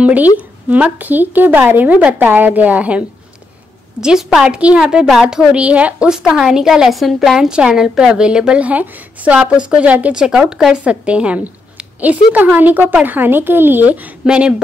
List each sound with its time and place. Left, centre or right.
0.0 s a woman's voice: right
4.0 s a woman's voice: centre
4.5 s a woman's voice: centre
4.8 s a woman's voice: centre